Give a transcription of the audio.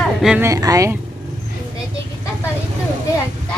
Mẹ mẹ ai.